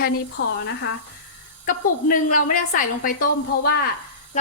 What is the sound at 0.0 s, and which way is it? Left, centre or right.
A woman's voice, left.